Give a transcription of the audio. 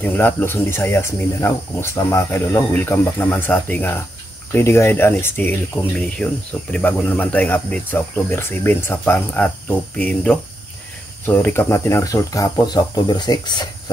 Yung lahat, Luzon, Visayas, Mindanao. Kumusta mga kaidolo? Welcome back naman sa ating 3D Guide and STL combination. So, panibago na naman tayong update sa October 7 sa Pang at 2 PM draw. So, recap natin ang result kahapon sa October 6. Sa